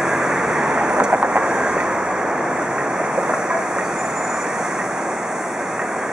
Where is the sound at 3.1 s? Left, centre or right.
Centre.